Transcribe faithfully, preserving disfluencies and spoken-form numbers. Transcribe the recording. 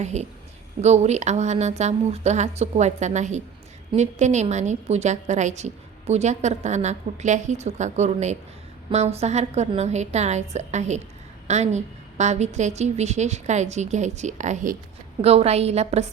आहे. गौरी आवाहनाचा मुहूर्त हा चुकवायचा नाही. नित्यनेमाने पूजा करायची. पूजा करताना कुठल्याही चुका करू नयेत. मांसाहार करणं हे टाळायचं आहे आणि पावित्र्याची विशेष काळजी घ्यायची आहे. गौराईला प्रसन्न.